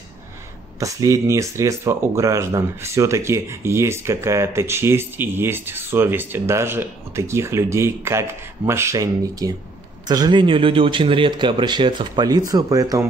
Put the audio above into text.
Последние средства у граждан. Все-таки есть какая-то честь и есть совесть даже у таких людей, как мошенники. К сожалению, люди очень редко обращаются в полицию по этому